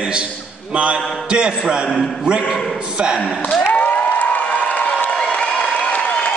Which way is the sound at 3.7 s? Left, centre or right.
Left.